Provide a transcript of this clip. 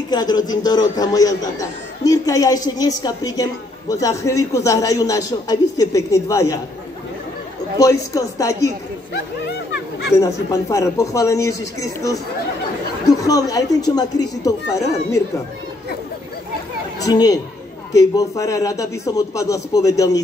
Krát rodzím do roka, moja zlatá. Mirka, ja ešte dneska prídem, bo za chvíľku zahrajú našo, aj vy ste pekní dvaja. Poľsko, Stadík. To je asi pán farár, pochválený Ježiš Kristus. Duchovný, aj ten, čo má kríž, to farár, Mirka. Či nie? Keď bol farár, rada by som odpadla z povedelnice.